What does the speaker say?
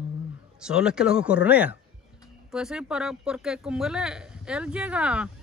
Solo es que los coscorronea. Pues sí, porque como él llega.